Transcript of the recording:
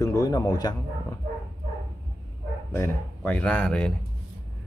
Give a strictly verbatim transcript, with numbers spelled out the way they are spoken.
Tương đối là màu trắng. Đây này, quay ra đây này.